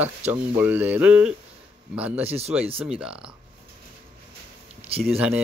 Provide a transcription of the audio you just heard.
딱정벌레를 만나실 수가 있습니다. 지리산의